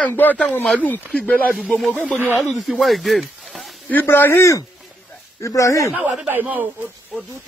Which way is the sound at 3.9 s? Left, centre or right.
Left.